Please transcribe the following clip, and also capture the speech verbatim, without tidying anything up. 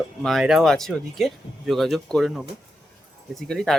মায়েরাও আছে ওদিকে, যোগাযোগ করে নেবো। বেসিক্যালি তার।